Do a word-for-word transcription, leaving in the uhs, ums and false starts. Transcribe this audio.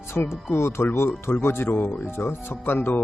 성북구 돌보, 돌곶이로이죠. 석관동.